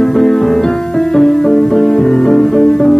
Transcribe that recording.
(no speech)